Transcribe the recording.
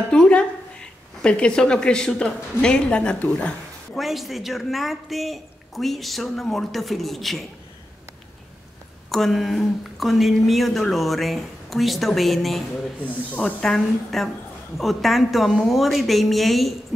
Natura, perché sono cresciuto nella natura. Queste giornate qui sono molto felice. Con il mio dolore, qui sto bene, ho tanto amore dei miei.